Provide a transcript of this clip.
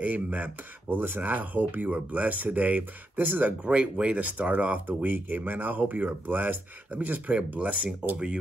Amen. Well, listen, I hope you are blessed today. This is a great way to start off the week. Amen. I hope you are blessed. Let me just pray a blessing over you.